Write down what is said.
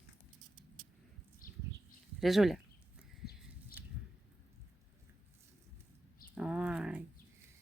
Рижуля. Ой.